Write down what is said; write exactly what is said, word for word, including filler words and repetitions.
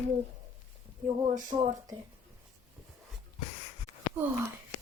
Його шорти. Ой.